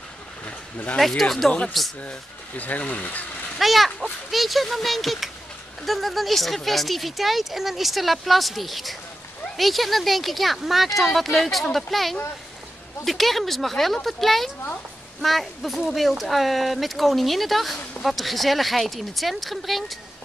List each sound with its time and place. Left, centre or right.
0.5 s a sound: left
0.9 s speech: centre
2.0 s speech: left
3.5 s speech: centre